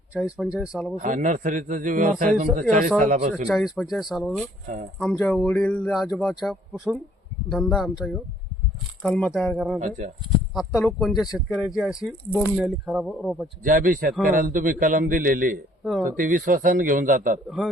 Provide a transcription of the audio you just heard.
40-45 सालापासून. नर्सरीचा जे व्यवसाय तुमचा 40 सालापासून. 40-45 सालापासून. आमच्या वडील आजोबाच्या पासून धंदा आमचा ह्यो कलमा तयार करण्याचा. आत्ता लोक कोणत्या शेतकऱ्याची अशी बोंब नाही आली खराब रोपाची. ज्या बी शेतकऱ्याला तुम्ही कलम दिलेली तर ते विश्वासाने घेऊन जातात. हा.